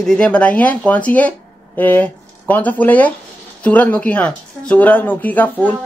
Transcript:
दीदी ने बनाई है। कौन सी है, कौन सा फूल है ये? सूरजमुखी। हाँ, सूरजमुखी का फूल।